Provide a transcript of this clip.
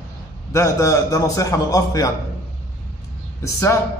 ده نصيحة من اخ يعني. السعر.